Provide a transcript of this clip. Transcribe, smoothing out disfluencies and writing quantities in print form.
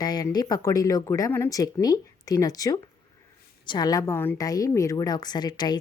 ఉంటాయండి. పకోడీలో కూడా మనం చట్నీ తినొచ్చు, చాలా బాగుంటాయి. మీరు కూడా ఒకసారి ట్రై.